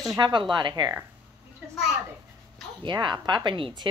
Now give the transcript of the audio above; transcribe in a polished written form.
Doesn't have a lot of hair. You just cut it. Yeah, Papa needs his.